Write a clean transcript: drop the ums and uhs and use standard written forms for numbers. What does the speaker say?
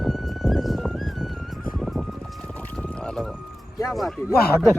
आला बा. क्या बात है.